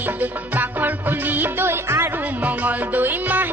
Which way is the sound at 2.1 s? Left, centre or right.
Right.